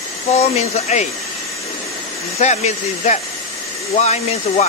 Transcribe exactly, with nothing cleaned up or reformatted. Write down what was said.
Four means A, Z means Z, Y means Y.